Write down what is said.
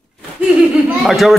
October